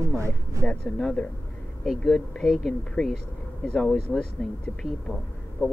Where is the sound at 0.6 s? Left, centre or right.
Centre.